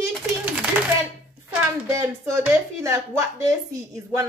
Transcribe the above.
See things different from them, so they feel like what they see is